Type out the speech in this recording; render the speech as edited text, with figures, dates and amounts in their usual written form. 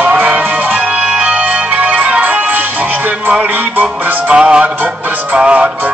Když jde malý bobr spát, bobr spát.